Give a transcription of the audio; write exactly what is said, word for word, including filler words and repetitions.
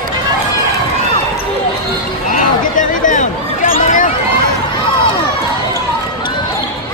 Oh, get that rebound. Good job, Maya.